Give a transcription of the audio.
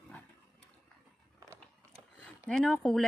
Ayan o, kulay.